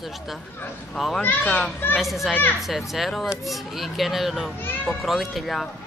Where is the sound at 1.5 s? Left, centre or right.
Left.